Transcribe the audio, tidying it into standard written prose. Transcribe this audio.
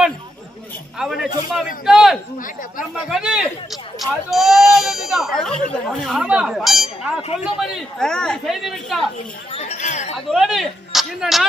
அவனை சும்மா விட்டால் நம்ம கதி அதோ கதிதான். ஆமா, நான் சொல்லும்படி நீ செய்து விட்டால் அதோடு இந்த.